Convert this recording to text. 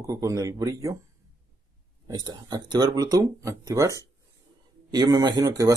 Con el brillo. Ahí está. Activar Bluetooth, activar. Y yo me imagino que va a